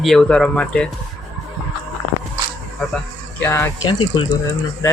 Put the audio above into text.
ઉતારવા માટે હતા. ક્યાંથી ખુલતું હોય એમનું?